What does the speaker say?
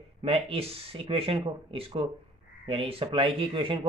मैं इस इक्वेशन को, इसको यानी सप्लाई की इक्वेशन को।